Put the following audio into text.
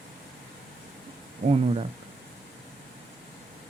অনুরাগ।